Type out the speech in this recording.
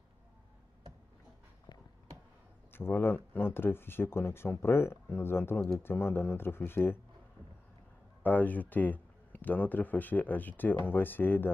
Voilà notre fichier connexion prêt. Nous entrons directement dans notre fichier ajouter. Dans notre fichier ajouter, on va essayer.